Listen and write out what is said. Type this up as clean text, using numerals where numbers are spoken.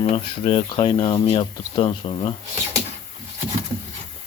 Şuraya kaynağımı yaptıktan sonra.